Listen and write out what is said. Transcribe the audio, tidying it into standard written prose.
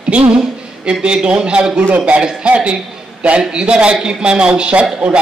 Things, if they don't have a good or bad aesthetic, then either I keep my mouth shut or